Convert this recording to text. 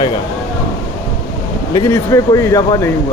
आएगा, लेकिन इसमें कोई इजाफा नहीं हुआ।